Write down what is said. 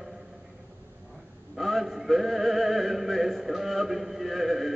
Mas bèl m'escablièr.